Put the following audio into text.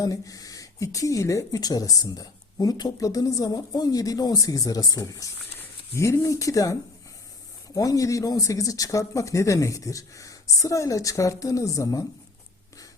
Yani 2 ile 3 arasında. Bunu topladığınız zaman 17 ile 18 arası oluyor. 22'den 17 ile 18'i çıkartmak ne demektir? Sırayla çıkarttığınız zaman